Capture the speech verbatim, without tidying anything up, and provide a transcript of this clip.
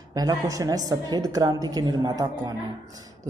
पहला क्वेश्चन है, सफ़ेद क्रांति के निर्माता कौन है? तो